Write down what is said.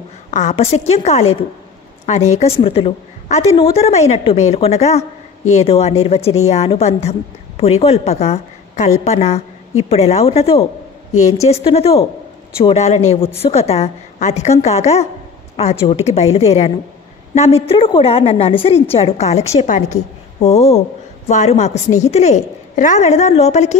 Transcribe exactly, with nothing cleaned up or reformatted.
ఆపశక్యం కాలేదు. అనేక స్మృతులు అతి నూతనమైనట్టు మేల్కొనగా, ఏదో అనిర్వచనీయ అనుబంధం పురిగొల్పగా, కల్పన ఇప్పుడెలా ఉన్నదో, ఏం చేస్తున్నదో చూడాలనే ఉత్సుకత అధికం కాగా ఆ చోటికి బయలుదేరాను. నా మిత్రుడు కూడా నన్ను అనుసరించాడు కాలక్షేపానికి. ఓ, వారు మాకు స్నేహితులే, రా వెళదాం లోపలికి.